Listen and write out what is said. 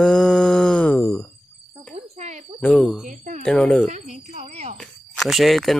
Tej no na, koj seb tej.